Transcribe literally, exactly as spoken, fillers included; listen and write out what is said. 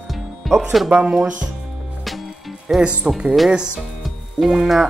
Observamos esto que es una